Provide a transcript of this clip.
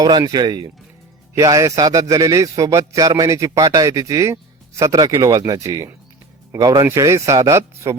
गावरान शेळी ही आहे, साधात झालेली, सोबत 4 महिन्याची पाट आहे तिची, 17 किलो वजनाची. गावरान शेळी साधात सोबत.